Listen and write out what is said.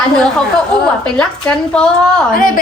เหนือเขาก็อู้ว่าไปลักกั๋นปอ อันนี้เป